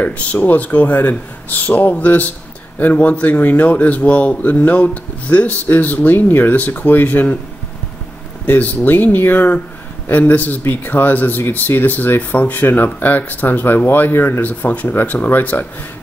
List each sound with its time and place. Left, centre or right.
0.0 s a man's voice: left
8.5 s a man's voice: left
14.4 s a man's voice: left